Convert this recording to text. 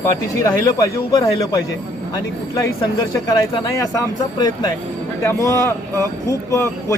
पाठीशी राहिलं पाहिजे, उभं राहिलं पाहिजे आणि कुठलाही संघर्ष करायचा नाही असा आमचा प्रयत्न आहे. त्यामुळं खूप.